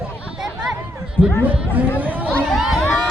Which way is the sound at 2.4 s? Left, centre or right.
Centre.